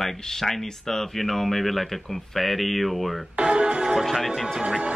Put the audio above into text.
Like shiny stuff, you know, maybe like a confetti or shiny thing to